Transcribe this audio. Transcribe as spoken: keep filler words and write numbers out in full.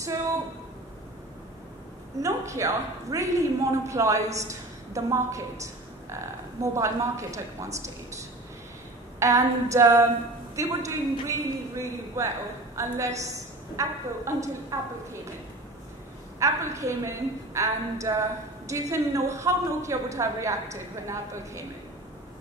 So Nokia really monopolized the market, uh, mobile market at one stage. And um, they were doing really, really well unless Apple, until Apple came in. Apple came in, and uh, do you think know how Nokia would have reacted when Apple came in?